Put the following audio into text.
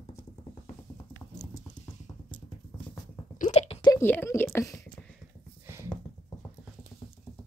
Giỡn giỡn.